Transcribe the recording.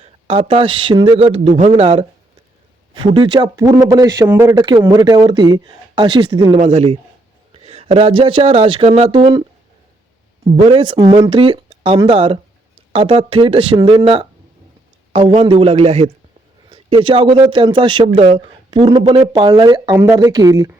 आता शिंदे गट दुभंगणार, फुटीच्या पूर्णपणे 100% उंबरठ्यावरती अशी स्थिती निर्माण झाली. राज्याच्या राजकारणातून बरेच मंत्री, आमदार आता थेट शिंदेंना आव्हान देऊ लागले आहेत. याच्या अगोदर त्यांचा शब्द पूर्णपणे पाळणारे आमदार देखील.